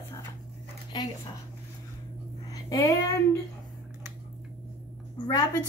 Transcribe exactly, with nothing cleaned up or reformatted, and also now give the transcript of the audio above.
Agatha. And Rapid.